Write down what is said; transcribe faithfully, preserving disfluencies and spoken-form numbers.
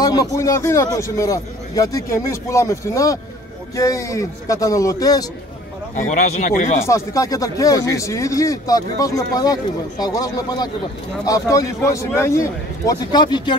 Πράγμα που είναι αδύνατο σήμερα, γιατί και εμείς πουλάμε φτηνά και οι καταναλωτές, οι πολίτες, αγοράζουν ακριβά. Στα αστικά κέντρα και εμείς οι ίδιοι τα ακριβάζουμε πανάκριβα, τα αγοράζουμε πανάκριβα. Αυτό λοιπόν σημαίνει ότι κάποιοι κερδίζουν.